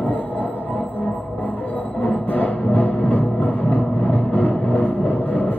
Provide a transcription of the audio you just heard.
(no speech)